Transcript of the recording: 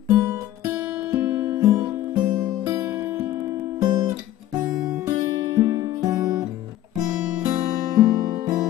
(no speech)